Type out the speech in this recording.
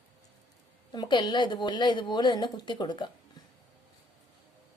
നമുക്കെല്ലാം ഇതുപോലെ തന്നെ കുത്തി കൊടുക്കാം.